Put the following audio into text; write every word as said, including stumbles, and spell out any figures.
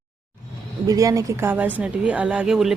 బిర్యానీకి కావాల్సినటివి అలాగే ఉల్లి.